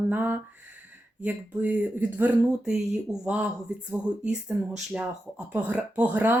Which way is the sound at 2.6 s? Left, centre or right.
Centre.